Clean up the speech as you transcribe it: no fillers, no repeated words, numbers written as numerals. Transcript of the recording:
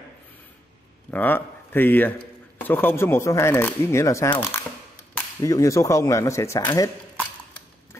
Đó, thì số 0, số 1, số 2 này ý nghĩa là sao? Ví dụ như số 0 là nó sẽ xả hết.